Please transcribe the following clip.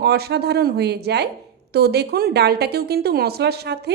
অসাধারণ হয়ে যায়। তো দেখুন, ডালটাকেও কিন্তু মশলার সাথে।